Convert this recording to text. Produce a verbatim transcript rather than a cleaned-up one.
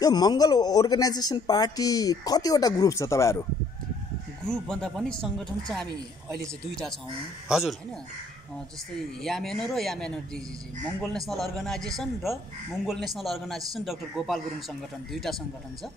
यो मङ्गल organisation party कतिवटा group छ तपाईँहरू? ग्रुपभन्दा पनि सङ्गठन चाहिँ हामी अहिले चाहिँ दुईवटा छौँ। हजुर। होइन, जस्तै यामेनो र यामेनो डिजिजी, मङ्गोल नेसनल अर्गनाइजेसन र Mongol national organisation doctor Gopal Gurung सङ्गठन, दुईवटा सङ्गठन छ।